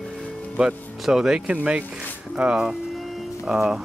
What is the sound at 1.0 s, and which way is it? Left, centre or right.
Speech, centre.